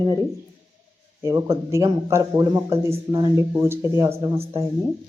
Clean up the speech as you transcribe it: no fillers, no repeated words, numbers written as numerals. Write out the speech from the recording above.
మరి ఏవో కొద్దిగా మొక్కలు, పూల మొక్కలు తీసుకున్నానండి, పూజకి అది అవసరం వస్తాయని.